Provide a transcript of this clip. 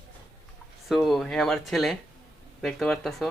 So হ্যাঁ, আমার ছেলে দেখতে পারতাছো।